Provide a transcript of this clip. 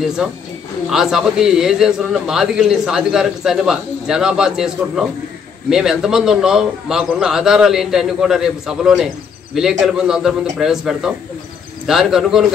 చేసాం. ఆ సభకి ఏజెన్సీలో ఉన్న మాదిగల్ని సాధికారిక సభ జనాభా చేసుకుంటున్నాం. మేము ఎంతమంది ఉన్నాం, మాకున్న ఆధారాలు ఏంటి అన్నీ కూడా రేపు సభలోనే విలేకరుల ముందు అందరి ముందు ప్రవేశపెడతాం. దానికి అనుగుణంగా.